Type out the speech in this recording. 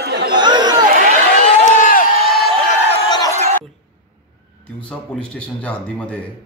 Tiwasa police स्टेशनच्या हद्दीमध्ये.